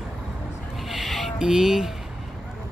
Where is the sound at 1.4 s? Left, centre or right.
Centre.